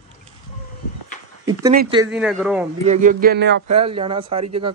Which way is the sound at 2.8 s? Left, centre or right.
Right.